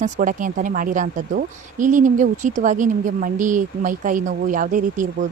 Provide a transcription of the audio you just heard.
ಕೊಡೋಕ್ಕೆ ಅಂತಲೇ ಮಾಡಿರೋ ಅಂಥದ್ದು. ಇಲ್ಲಿ ನಿಮಗೆ ಉಚಿತವಾಗಿ ನಿಮಗೆ ಮಂಡಿ, ಮೈಕೈ ನೋವು ಯಾವುದೇ ರೀತಿ ಇರ್ಬೋದು.